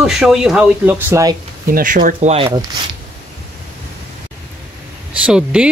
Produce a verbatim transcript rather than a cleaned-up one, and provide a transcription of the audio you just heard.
I'll show you how it looks like in a short while. So this